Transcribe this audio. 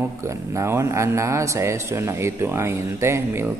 Naon annaha saestuna itu ain teh.